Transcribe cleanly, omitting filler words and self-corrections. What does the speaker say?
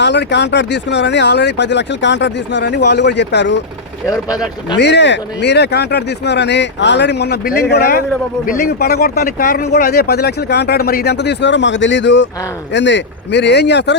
Already contract తీసుకున్నారని, already 10 లక్షలు contract తీసుకున్నారని వాళ్ళు కూడా చెప్పారు. ఎవరు 10 లక్షలు? మీరే కాంట్రాక్ట్ తీసుకున్నారని ఆల్రెడీ మొన్న బిల్డింగ్ కూడా, బిల్డింగ్ పడగొడటానికి కారణం కూడా అదే 10 లక్షల కాంట్రాక్ట్. మరి ఇది ఎంత తీసుకున్నారో మాకు తెలీదు. ఏంది మీరు ఏం చేస్తారో.